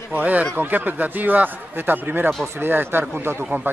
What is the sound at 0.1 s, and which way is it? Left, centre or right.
Speech, right.